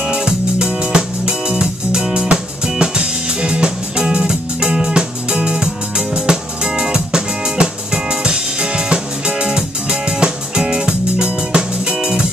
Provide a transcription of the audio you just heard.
(no speech)